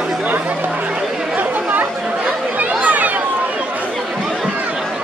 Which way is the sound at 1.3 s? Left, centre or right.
Right.